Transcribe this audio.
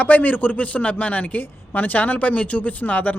నాపై మీరు కురిపిస్తున్న అభిమానానికి, మన ఛానల్పై మీరు చూపిస్తున్న ఆదరణ.